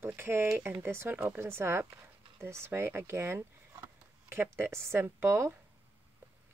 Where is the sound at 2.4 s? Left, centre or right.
Right.